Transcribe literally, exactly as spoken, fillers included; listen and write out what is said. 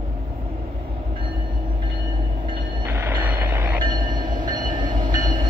(no speech)